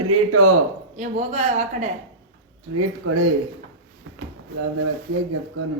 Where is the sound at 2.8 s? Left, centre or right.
Right.